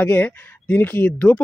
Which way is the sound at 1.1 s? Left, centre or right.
Left.